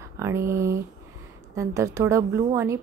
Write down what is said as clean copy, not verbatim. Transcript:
आणि नंतर थोडं ब्लू आणि.